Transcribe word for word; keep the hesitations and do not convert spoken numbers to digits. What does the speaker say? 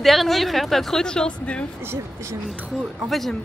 Dernier, frère, t'as trop de chance. De ouf. J'aime- J'aime trop. En fait, j'aime.